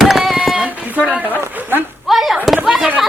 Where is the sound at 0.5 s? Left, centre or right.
Centre.